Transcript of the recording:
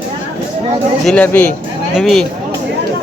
জিলাপি নিবি?